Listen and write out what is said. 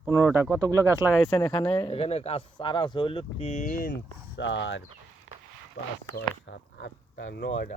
15টা। কতগুলো গাছ লাগাইছেন এখানে? এখানে গাছ চারা আছে হইলো 3, 4, 5, 6, 7, 8টা, 9টা।